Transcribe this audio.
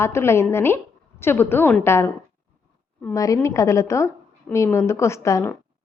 పాత్రులైందని చెబుతూ ఉంటారు. మరిన్ని కథలతో మీ ముందుకు వస్తాను.